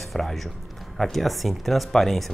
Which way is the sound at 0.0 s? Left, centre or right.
Centre.